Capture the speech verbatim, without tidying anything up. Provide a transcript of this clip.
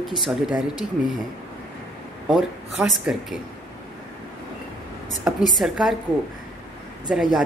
की सॉलिडारिटी में है और ख़ास करके अपनी सरकार को ज़रा याद।